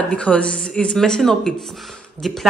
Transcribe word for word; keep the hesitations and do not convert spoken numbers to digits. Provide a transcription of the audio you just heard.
Because it's messing up with the plan.